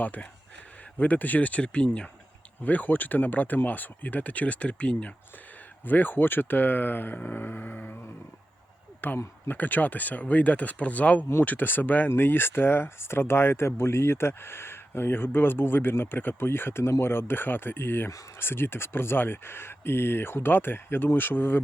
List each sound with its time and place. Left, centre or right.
0.0 s speech: left
2.6 s speech: left
5.8 s speech: left
9.0 s speech: left